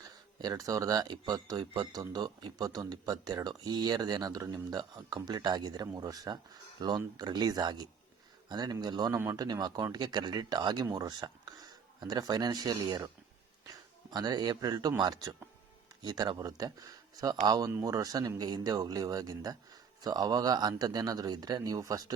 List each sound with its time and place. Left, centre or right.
0.0 s speech: right
6.0 s speech: right
9.3 s speech: right
10.8 s speech: right
14.1 s speech: right
16.0 s speech: right